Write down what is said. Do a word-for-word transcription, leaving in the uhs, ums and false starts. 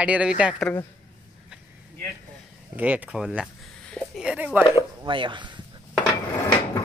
गाड़ी रवि ट्रैक्टर को गेट खोल गेट खोल ला। अरे भाई भाई।